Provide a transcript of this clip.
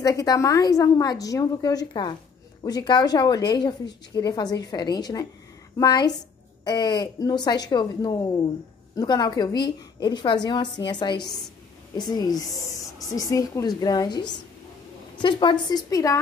Esse daqui tá mais arrumadinho do que o de cá. O de cá eu já olhei, já fiz, queria fazer diferente, né? Mas no site que eu vi, no canal que eu vi, eles faziam assim, esses círculos grandes. Vocês podem se inspirar.